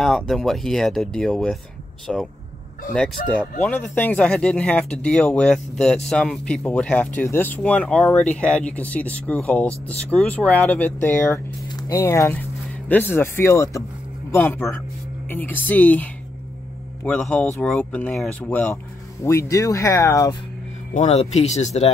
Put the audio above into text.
Out than what he had to deal with. So next step. One of the things I didn't have to deal with that some people would have to, this one already had, you can see the screw holes. The screws were out of it there, and this is a feel at the bumper, and you can see where the holes were open there as well. We do have one of the pieces that